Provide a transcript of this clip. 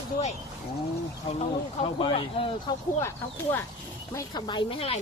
ด้วย โอ้เข้าลูกเข้าใบ เออเข้าคั่วเข้าคั่วไม่เข้าใบไม่เท่าไหร่